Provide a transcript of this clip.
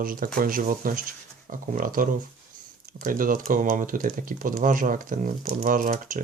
Że tak powiem, żywotność akumulatorów. Ok, dodatkowo mamy tutaj taki podważak, ten podważak czy